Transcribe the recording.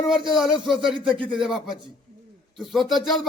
वर्ष झालं सोसायटी थकीत आहे त्या बापाची. तू स्वतःच्याच.